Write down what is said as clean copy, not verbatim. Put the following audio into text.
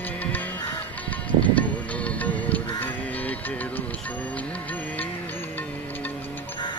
মন মোর মেঘের সঙ্গী।